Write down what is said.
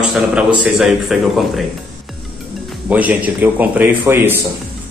Mostrando pra vocês aí o que foi que eu comprei. Bom, gente, o que eu comprei foi isso.